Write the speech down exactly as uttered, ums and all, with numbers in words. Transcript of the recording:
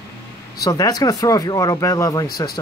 So that's gonna throw off your auto bed leveling system.